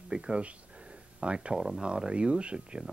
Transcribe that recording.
Because I taught them how to use it, you know.